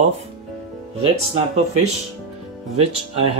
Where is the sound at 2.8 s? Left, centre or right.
Right.